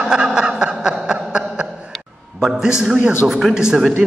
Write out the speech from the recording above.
But these Luhyas of 2017